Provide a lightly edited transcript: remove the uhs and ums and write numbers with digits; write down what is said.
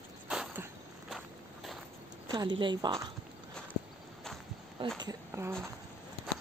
Tää oli leivaa. Oikein rauha.